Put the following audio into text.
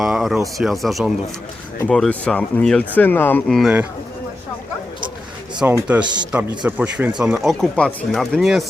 Rosja zarządów Borysa Jelcyna. Są też tablice poświęcone okupacji.